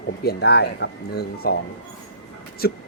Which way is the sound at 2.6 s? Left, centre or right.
Left.